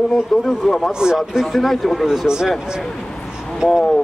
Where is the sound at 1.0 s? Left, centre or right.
Centre.